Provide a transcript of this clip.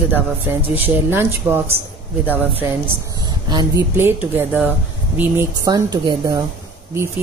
With our friends, we share lunch box with our friends, and we play together, we make fun together, we feel.